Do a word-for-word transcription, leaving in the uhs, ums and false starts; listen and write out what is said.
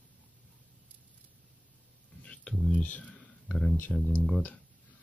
Что здесь? Гарантия один год.